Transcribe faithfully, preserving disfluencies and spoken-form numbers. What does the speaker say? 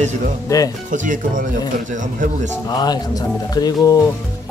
네. 커지게끔 하는 역할을 제가 한번 해보겠습니다. 아, 감사합니다. 그리고.